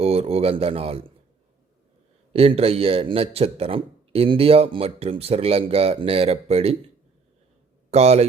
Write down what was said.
ஓர் உகந்த நாள். இன்றைய நட்சத்திரம் இந்தியா மற்றும் ஸ்ரீலங்கா நேரப்படி காலை.